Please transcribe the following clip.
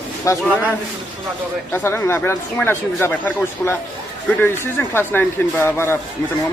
क्लासखौनो दा सार ना बिराद समायनासिनबो जाबाय पाटगाव स्कुला। गोदो एसे जों क्लास 9, 10 बा बारा मोजां नङामोन।